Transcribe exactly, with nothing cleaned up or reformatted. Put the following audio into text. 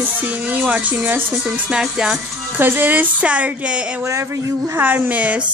See me watching wrestling from SmackDown, because it is Saturday and whatever you had missed.